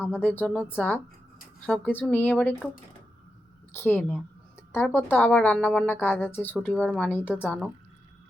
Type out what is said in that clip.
আমাদের জন্য চা সব কিছু নিয়ে এবার একটু খেয়ে নেওয়া। তারপর তো আবার রান্নাবান্না কাজ আছে, ছুটিবার মানেই তো জানো।